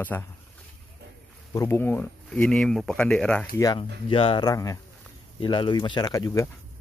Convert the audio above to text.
Berhubung ini merupakan daerah yang jarang ya dilalui masyarakat juga.